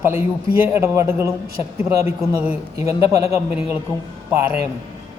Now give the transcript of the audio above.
പല UPI ഇടപാടുകളും ശക്തി പ്രാപിക്കുന്നത് ഇവന്റെ പല കമ്പനികൾക്കും പാരയാണ്.